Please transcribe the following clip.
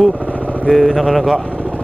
なかなか。